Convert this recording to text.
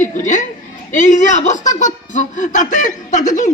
করে এই যে অবস্থা করছো, তাতে তাতে তুমি।